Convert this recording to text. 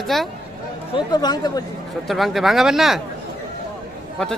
আচ্ছা। 70 ভাঙতে বলছি। 70 ভাঙতে ভাঙাবেন না? কত?